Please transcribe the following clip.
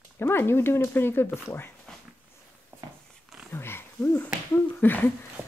Come on, you were doing it pretty good before. Okay. Ooh, ooh.